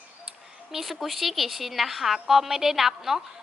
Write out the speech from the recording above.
มีสกุชชี่กี่ชิ้นนะคะ ก็ไม่ได้นับเนาะ